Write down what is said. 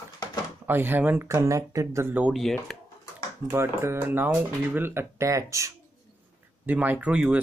I haven't connected the load yet, but now we will attach the micro USB.